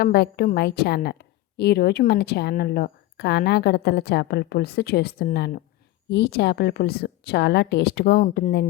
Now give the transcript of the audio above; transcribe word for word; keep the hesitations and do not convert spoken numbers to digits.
Welcome back to my channel. ఈరోజు మన ఛానల్లో కానాగడతల చేపల పులుసు చేస్తున్నాను. ఈ చేపల పులుసు చాలా టేస్ట్గా ఉంటుందండి.